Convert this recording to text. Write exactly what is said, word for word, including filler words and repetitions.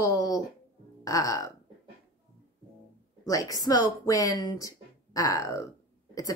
Uh, like smoke, wind, uh, it's a